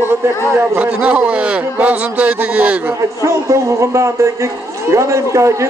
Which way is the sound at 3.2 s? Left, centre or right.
Right.